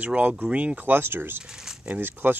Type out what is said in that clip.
These are all green clusters, and these clusters